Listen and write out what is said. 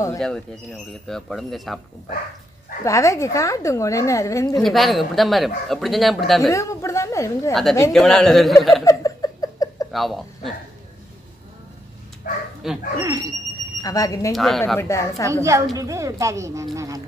இரவு தேசின குடிக்க தேவைப்படும். இதை சாப்பிடுவோம். அவைக்கு காட்டுங்க என்ன அது வெந்து. இங்க பாருங்க, இப்படிதான் பாரு. எப்படி செஞ்சா இப்படிதான் பாரு. இதுவும் இப்படிதான் பாரு. அதை திக்கவனால ஆமாம். அவாக்கு நெய்யை பண்ணிவிட்டாரு சாப்பிடுங்க. நெய்யை விட்டுட்டு தரீங்க.